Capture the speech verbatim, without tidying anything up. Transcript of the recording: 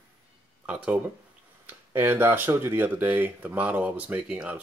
October. And I showed you the other day the model I was making out of